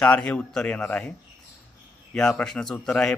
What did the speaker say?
4 हे उत्तर येणार आहे. या प्रश्नाचं उत्तर आहे.